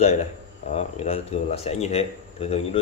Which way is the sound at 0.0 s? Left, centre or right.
Left.